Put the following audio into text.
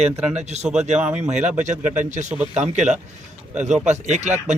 यंत्रणाच्या सोबत जेव्हा आम्ही महिला बचत गटांच्या सोबत काम केलं, तर जवळपास 1 लाख.